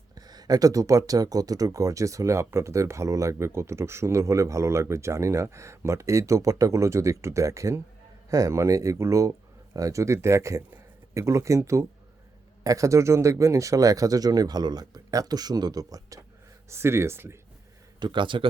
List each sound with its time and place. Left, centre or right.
0.2 s speech: right
16.6 s speech: right
18.0 s speech: right